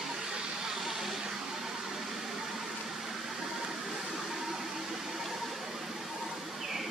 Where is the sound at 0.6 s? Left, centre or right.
Centre.